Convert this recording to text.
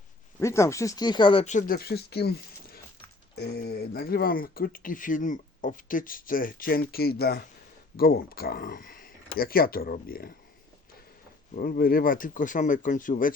Witam wszystkich, ale przede wszystkim nagrywam krótki film o wtyczce cienkiej dla gołąbka. Jak ja to robię. Bo on wyrywa tylko same końcóweczki.